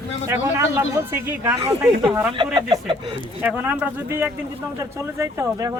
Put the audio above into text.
এখন আল্লাহ বলছে কি গান বাজনা কিন্তু হারাম করে দিছে। এখন আমরা যদি একদিন কিন্তু আমাদের চলে যাইতে হবে। এখন।